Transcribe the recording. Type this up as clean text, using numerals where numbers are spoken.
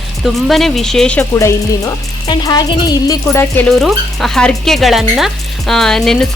ತುಂಬಾ ವಿಶೇಷ ಕೂಡ ಇಲ್ಲಿನೂ. ಆ್ಯಂಡ್ ಹಾಗೆಯೇ ಇಲ್ಲಿ ಕೂಡ ಕೆಲವರು ಹರಕೆಗಳನ್ನು.